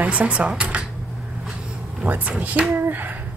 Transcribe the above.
Nice and soft. What's in here?